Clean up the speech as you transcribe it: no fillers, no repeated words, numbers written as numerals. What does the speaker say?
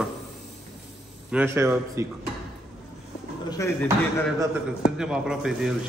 Nu e așa, Ioxic. Așa e, de fiecare dată când suntem aproape de el.